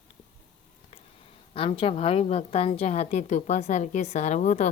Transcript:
आमच्या भाविक भक्तांच्या हाती तुपासारखे सारभूत.